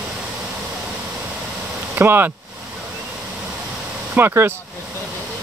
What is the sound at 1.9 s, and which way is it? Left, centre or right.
Speech, right.